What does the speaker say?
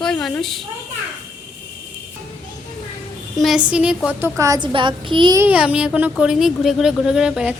কই মানুষ? মেশিনে কত কাজ বাকি, আমি এখনো করিনি, ঘুরে ঘুরে ঘুরে ঘুরে বেড়াচ্ছি।